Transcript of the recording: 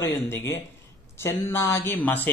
ಸಕ್ಕರೆಯೊಂದಿಗೆ ಚೆನ್ನಾಗಿ ಮಸೆ.